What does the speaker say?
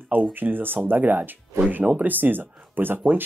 a utilização da grade, pois não precisa, pois a quantidade